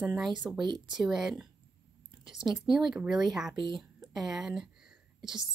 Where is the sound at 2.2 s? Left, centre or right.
Right.